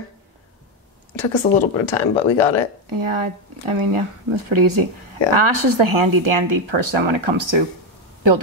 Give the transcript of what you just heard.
It took us a little bit of time, but we got it. Yeah, I mean, yeah, it was pretty easy. Yeah. Ash is the handy dandy person when it comes to building.